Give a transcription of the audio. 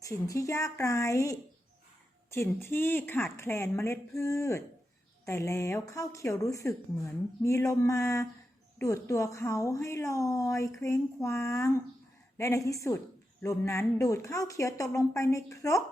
ถิ่นที่ยากไร้ ถิ่นที่ขาดแคลนเมล็ดพืช แต่แล้วข้าวเขียวรู้สึกเหมือนมีลมมาดูดตัวเขาให้ลอยเคว้งคว้าง และในที่สุดลมนั้นดูดข้าวเขียวตกลงไปในครก